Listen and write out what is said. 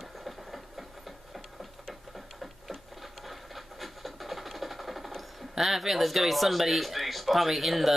I think there's gonna be somebody probably in the